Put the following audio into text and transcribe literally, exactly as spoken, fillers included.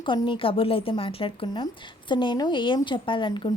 కొన్ని కబుర్లు అయితే మాట్లాడుకున్నాం. సో నేను ఏం చెప్పాలనుకుంటున్నాను.